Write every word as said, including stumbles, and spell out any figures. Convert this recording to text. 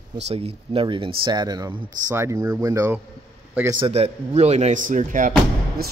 Looks like he never even sat in them. Sliding rear window. Like I said, that really nice clear cap. This